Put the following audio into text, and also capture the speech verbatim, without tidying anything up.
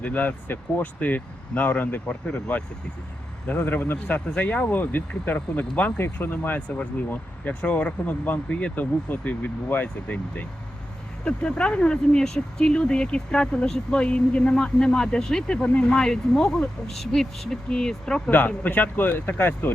Виділятися кошти на оренду квартири двадцять тисяч. Для того треба написати заяву, відкрити рахунок банку, якщо немає, це важливо. Якщо рахунок банку є, то виплати відбуваються день в день. Тобто я правильно розумію, що ті люди, які втратили житло і їм є нема, нема де жити, вони мають змогу в швид, швидкі строки Да, отримати? Спочатку така історія.